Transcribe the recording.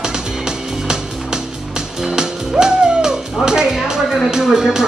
Okay, now we're going to do a different